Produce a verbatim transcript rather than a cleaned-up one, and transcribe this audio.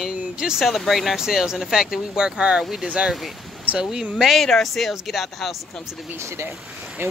And just celebrating ourselves and the fact that we work hard, we deserve it. So we made ourselves get out the house and come to the beach today. And